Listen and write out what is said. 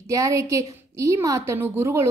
ಇದ್ಯಾರೇಕೆ? ಈ ಮಾತನ್ನು ಗುರುಗಳು.